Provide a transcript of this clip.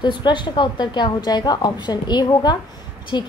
तो इस प्रश्न का उत्तर क्या हो जाएगा? ऑप्शन ए होगा, ठीक।